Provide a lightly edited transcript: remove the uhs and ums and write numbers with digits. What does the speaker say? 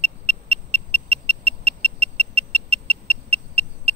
(no speech)